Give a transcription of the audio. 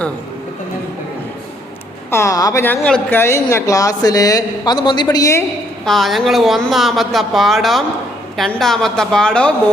അപ്പം ഞങ്ങൾ കഴിഞ്ഞ ക്ലാസ്സിൽ അത് പൊന്തി പഠിക്കേ. ഞങ്ങൾ ഒന്നാമത്തെ പാഠം, രണ്ടാമത്തെ പാഠം,